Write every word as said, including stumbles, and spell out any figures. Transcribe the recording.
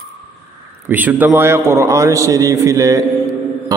വിശുദ്ധമായ ഖുർആൻ ശരീഫിലെ.